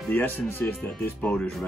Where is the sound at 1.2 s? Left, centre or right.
Centre.